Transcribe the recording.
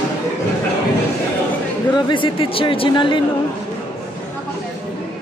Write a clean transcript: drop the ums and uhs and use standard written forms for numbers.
Grabe si Teacher Ginalyn, oh.